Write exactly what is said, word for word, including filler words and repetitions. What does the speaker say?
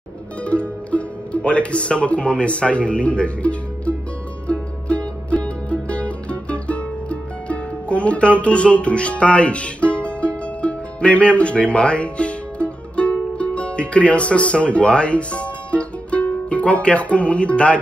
Olha que samba com uma mensagem linda, gente. Como tantos outros tais, nem menos nem mais, e crianças são iguais em qualquer comunidade.